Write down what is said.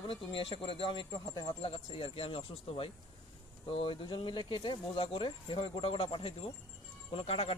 তুমি এসে করে দিও, আমি একটু হাতে হাত লাগাচ্ছি আর কি, আমি অসুস্থ ভাই। তো ওই দুজন মিলে কেটে বোঝা করে এভাবে গোটা গোটা পাঠিয়ে দিব, কোনো কাটাকাটি।